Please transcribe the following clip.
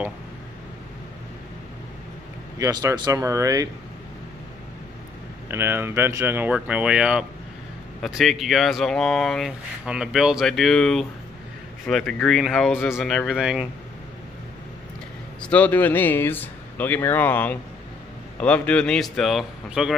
You gotta start somewhere, right? And then eventually I'm gonna work my way up. I'll take you guys along on the builds I do for like the greenhouses and everything. Still doing these, don't get me wrong. I love doing these still. I'm still gonna